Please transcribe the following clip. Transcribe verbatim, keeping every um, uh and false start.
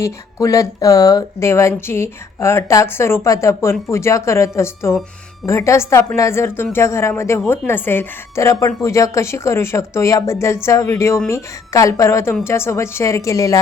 कुल देवांची टाक स्वरूपात आपण पूजा करत असतो. घटस्थापना जर तुमच्या घरामध्ये होत नसेल तर आपण पूजा कशी करू शकतो याबद्दलचा व्हिडिओ मी काल परवा तुमच्यासोबत शेअर केलेला.